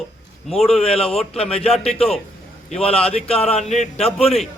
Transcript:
3000 ఓట్ల మెజార్టీతో ఇవాళ అధికారాన్ని, డబ్బుని.